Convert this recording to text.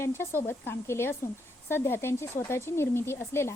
यांच्यासोबत काम केले असून सध्या त्यांची स्वतःची निर्मिती असलेला.